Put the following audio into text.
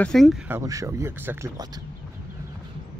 Thing, I will show you exactly what.